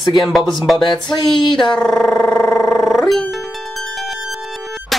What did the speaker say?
Again, Bubbas and Bubbettes. Later.